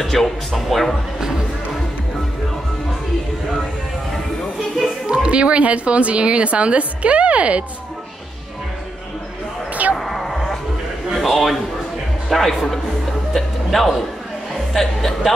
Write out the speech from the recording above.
A joke somewhere. If you're wearing headphones and you're hearing the sound of this, good. Come on. Die for... No. No.